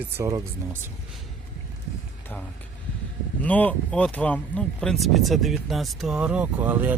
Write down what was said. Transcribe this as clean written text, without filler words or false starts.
40 зносу. Так. Ну, от вам, ну, в принципі, це 19-го року, але я